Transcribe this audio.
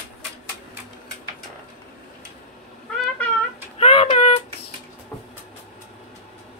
How much?